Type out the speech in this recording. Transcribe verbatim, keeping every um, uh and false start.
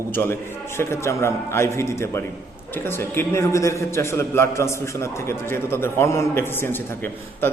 জলে, সেক্ষেত্রে আমরা আইভি দিতে পারি, ঠিক আছে। কিডনি রোগীদের ক্ষেত্রে আসলে ব্লাড ট্রান্সফিউশনের থেকে, যেহেতু তাদের হরমোন ডেফিসিয়েন্সি থাকে, তাদের।